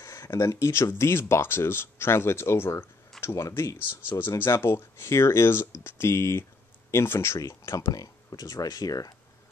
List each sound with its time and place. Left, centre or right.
0.0 s speech: left
3.2 s a sound: left
3.4 s speech: left
7.9 s speech: left